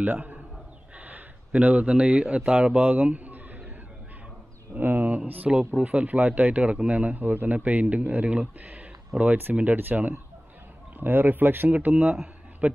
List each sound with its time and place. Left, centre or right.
0.0 s a man's voice: right
0.9 s a sound: right
2.5 s a man's voice: right
4.7 s speech: right
5.5 s speech: centre
9.1 s speech: centre
9.6 s a man's voice: right